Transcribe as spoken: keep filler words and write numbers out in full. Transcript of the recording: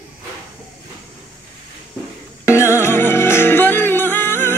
Nào vẫn mãi.